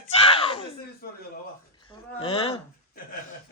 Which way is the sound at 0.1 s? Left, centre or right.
Centre.